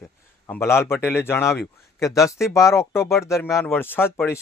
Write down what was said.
અંબાલાલ પટેલે જણાવ્યું કે 10થી 12 ઓક્ટોબર દરમિયાન વરસાદ પડી.